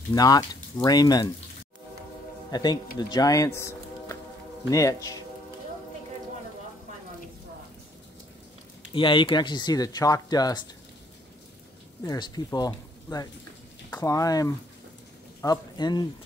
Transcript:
Not Raymond. I think the Giant's Nitch. I don't think I'd want to rock climb on these rocks. Yeah, you can actually see the chalk dust. There's people that climb up in.